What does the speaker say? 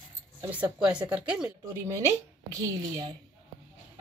अब इस सबको ऐसे करके कटोरी मैंने घी लिया है।